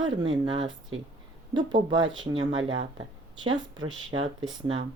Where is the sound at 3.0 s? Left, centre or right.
Centre.